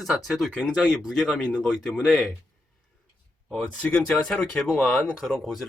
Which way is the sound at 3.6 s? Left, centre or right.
Left.